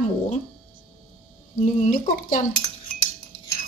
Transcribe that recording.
Muỗng nước cốt chanh.